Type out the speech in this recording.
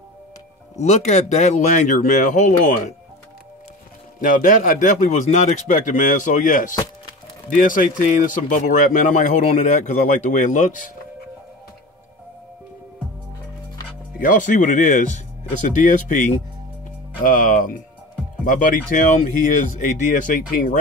Look at that lanyard, man. Hold on. Now that I definitely was not expecting, man. So yes, DS18 is some bubble wrap, man. I might hold on to that because I like the way it looks. Y'all see what it is. It's a DSP. My buddy Tim, he is a DS18